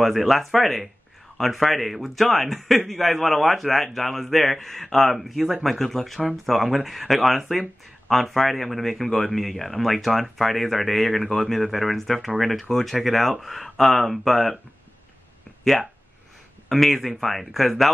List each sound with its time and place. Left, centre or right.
0.0 s a man's voice: centre
16.6 s a man's voice: centre